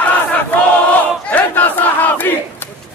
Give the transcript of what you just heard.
راسك فوق، انت صحفي.